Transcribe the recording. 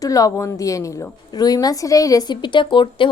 লবণ দিয়ে নিল। রুই মাছের এই রেসিপিটা করতে।